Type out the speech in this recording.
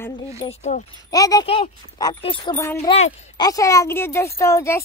रही दोस्तों, ये देखे आप इसको बांध रहा है, ऐसा लग रही है दोस्तों जैसे।